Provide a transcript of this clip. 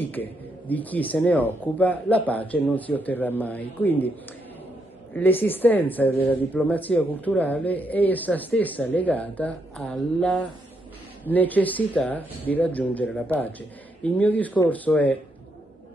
Di chi se ne occupa, la pace non si otterrà mai. Quindi l'esistenza della diplomazia culturale è essa stessa legata alla necessità di raggiungere la pace. Il mio discorso è: